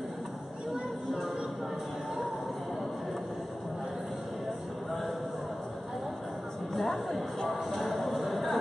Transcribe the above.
Exactly.